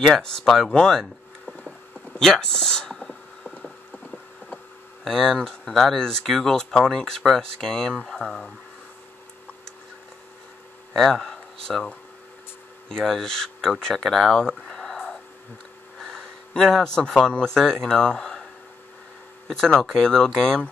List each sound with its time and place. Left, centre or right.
0.0 s speech: centre
3.9 s mechanisms: centre
5.0 s speech: centre
10.9 s speech: centre
14.7 s a sound: centre
16.0 s speech: centre